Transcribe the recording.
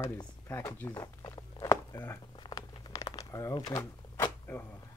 Is packages are open. Oh.